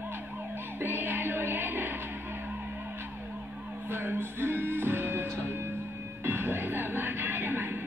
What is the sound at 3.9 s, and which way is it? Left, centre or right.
Music, right.